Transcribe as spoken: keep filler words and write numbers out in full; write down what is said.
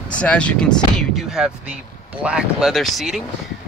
So as you can see, you do have the black leather seating.